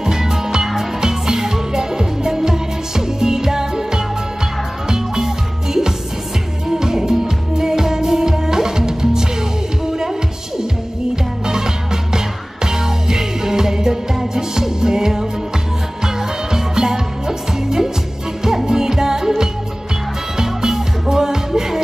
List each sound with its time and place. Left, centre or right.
0.0 s music: centre
11.4 s music: centre
16.5 s music: centre